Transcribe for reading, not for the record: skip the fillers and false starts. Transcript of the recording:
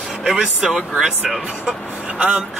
It was so aggressive.